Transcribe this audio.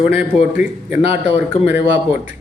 சிவனே போற்றி, எந்நாட்டவர்க்கும் இறைவா போற்றி.